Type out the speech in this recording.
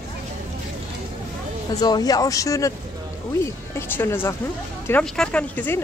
Also hier auch schöne, ui, echt schöne Sachen. Den habe ich gerade gar nicht gesehen.